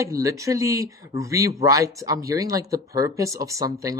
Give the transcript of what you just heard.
Literally rewrite. I'm hearing like the purpose of something.